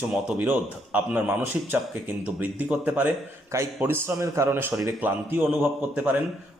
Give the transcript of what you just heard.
মতবিরোধ আপনার মানসিক চাপকে কিন্তু বৃদ্ধি করতে পারে। কায়িক পরিশ্রমের কারণে শরীরে ক্লান্তি অনুভব করতে পারেন।